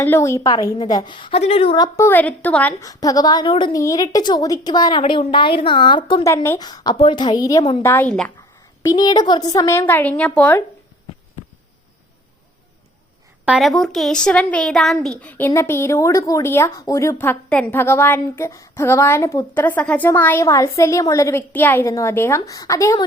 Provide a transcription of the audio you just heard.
ഈ പറയുന്നത്. അതിനൊരു ഉറപ്പ് വരുത്തുവാൻ ഭഗവാനോട് നേരിട്ട് ചോദിക്കുവാൻ അവിടെ ഉണ്ടായിരുന്ന ആർക്കും തന്നെ അപ്പോൾ ധൈര്യമുണ്ടായില്ല. പിന്നീട് കുറച്ചു സമയം കഴിഞ്ഞപ്പോൾ പരവൂർ കേശവൻ വേദാന്തി എന്ന പേരോട് കൂടിയ ഒരു ഭക്തൻ, ഭഗവാന് പുത്രസഹജമായ വാത്സല്യമുള്ളൊരു വ്യക്തിയായിരുന്നു അദ്ദേഹം.